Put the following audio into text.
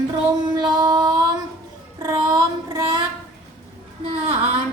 รุมล้อม พร้อมรัก หน้า